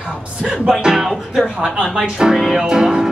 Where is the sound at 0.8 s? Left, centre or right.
Centre.